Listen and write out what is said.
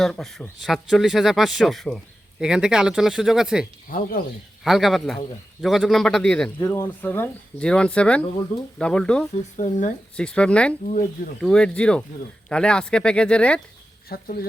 500। 47,500। 500। এখান থেকে আলোচনার সুযোগ আছে? হালকা ভাই। হালকা পাতলা। হালকা। যোগাযোগ নাম্বারটা দিয়ে দেন। 017 017 22 22 659 659 280। 280। 0। তাহলে আজকে প্যাকেজের রেট 47।